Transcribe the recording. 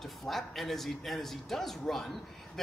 To flap, and as he does run,